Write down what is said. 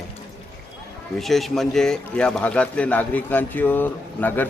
विशेष म्हणजे या भागातले नागरिकांची और नगर.